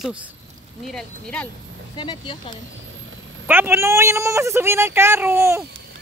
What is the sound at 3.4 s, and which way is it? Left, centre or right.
A man's voice, centre.